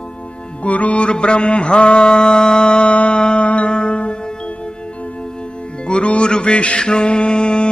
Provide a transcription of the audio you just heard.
गुरुर्ब्रह्मा गुरुर्विष्णु।